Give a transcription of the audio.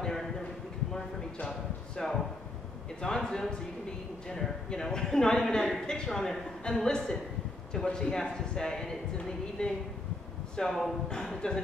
There and we can learn from each other. So it's on Zoom, so you can be eating dinner, you know, not even have your picture on there, and listen to what she has to say. And it's in the evening, so it doesn't